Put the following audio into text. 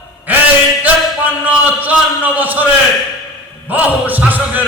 এই 53-54 বছরে বহু শাসকের।